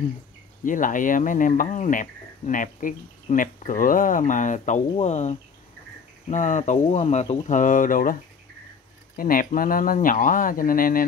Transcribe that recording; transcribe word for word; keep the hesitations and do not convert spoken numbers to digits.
Với lại mấy anh em bắn nẹp nẹp cái nẹp cửa mà tủ, nó tủ mà tủ thờ đồ đó, cái nẹp nó nó, nó nhỏ cho nên anh em.